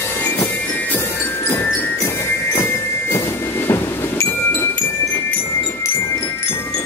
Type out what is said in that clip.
(no speech)